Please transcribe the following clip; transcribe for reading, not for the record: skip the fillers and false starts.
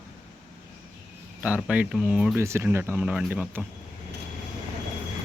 ടാർപ്പായിട്ട് മൂടി വെച്ചിട്ടുണ്ട് കേട്ടോ നമ്മുടെ വണ്ടി മൊത്തം.